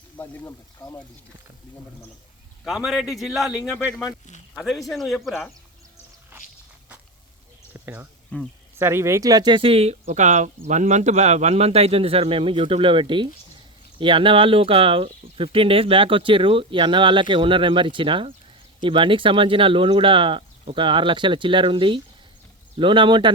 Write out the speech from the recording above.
మా లింగంపేట, కామారెడ్డి డిస్టిక్, లింగంపేట మండలం. కామారెడ్డి జిల్లా, లింగంపేట మండలం. అదే విషయం నువ్వు చెప్పురా. చెప్పినా సార్. ఈ వెహికల్ వచ్చేసి ఒక వన్ మంత్ అవుతుంది సార్ మేము యూట్యూబ్లో పెట్టి. ఈ అన్న వాళ్ళు ఒక 15 డేస్ బ్యాక్ వచ్చిర్రు. ఈ అన్న వాళ్ళకే ఓనర్ నెంబర్ ఇచ్చిన. ఈ బండికి సంబంధించిన లోన్ కూడా ఒక 6 లక్షల చిల్లర ఉంది. Loan amount.